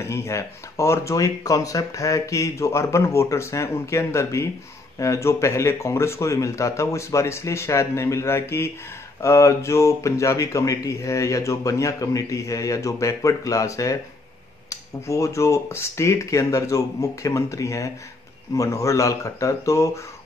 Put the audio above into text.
नहीं है। और जो एक कॉन्सेप्ट है कि जो अर्बन वोटर्स हैं उनके अंदर भी जो पहले कांग्रेस को भी मिलता था वो इस बार इसलिए शायद नहीं मिल रहा है कि जो पंजाबी कम्युनिटी है या जो बनिया कम्युनिटी है या जो बैकवर्ड क्लास है, वो जो स्टेट के अंदर जो मुख्यमंत्री हैं मनोहर लाल खट्टर, तो